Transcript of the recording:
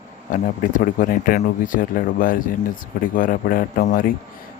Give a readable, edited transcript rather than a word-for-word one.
અને આપણી થોડીક વાર અહીં ટ્રેન ઊભી છે, એટલે આપણે બહાર જઈને થોડીક વાર આપણે આંટો મારી.